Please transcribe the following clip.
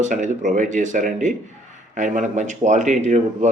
అనేది ప్రొవైడ్ చేశారండి. అండ్ మనకు మంచి quality interior wood work.